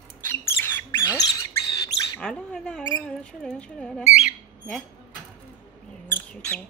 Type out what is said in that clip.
好，係啦係啦係啦係啦，出嚟啦出嚟啦嚟，嚟，豬仔。